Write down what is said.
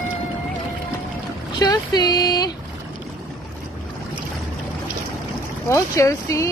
Chelsea! Wow, Chelsea.